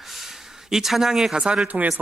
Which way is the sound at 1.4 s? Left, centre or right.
Right.